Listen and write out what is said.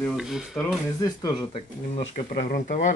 С двух сторон. И здесь тоже так немножко прогрунтовали.